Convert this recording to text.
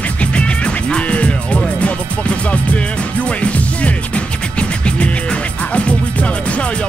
Yeah, all you motherfuckers out there, you ain't shit. Yeah, that's what we trying to tell y'all.